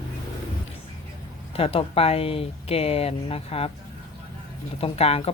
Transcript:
แถวต่อไปแกนนะครับ ตรงกลางก็